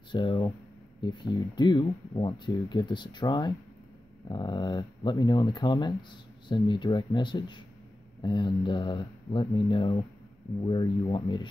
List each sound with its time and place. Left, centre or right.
0.1 s speech: centre